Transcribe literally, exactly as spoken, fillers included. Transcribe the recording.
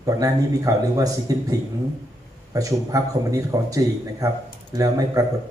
ก่อนหน้านี้มีข่าวลือว่าสีจิ้นผิง ประชุมพรรคคอมมิวนิสต์ของจีนนะครับ แล้วไม่ปรากฏ